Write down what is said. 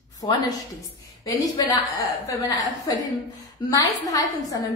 Vorne stehst. Wenn ich bei den meisten Haltungssachen